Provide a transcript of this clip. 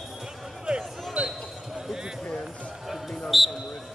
Poopy pants could mean I'm ready.